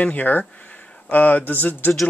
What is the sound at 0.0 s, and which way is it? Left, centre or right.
Speech, left.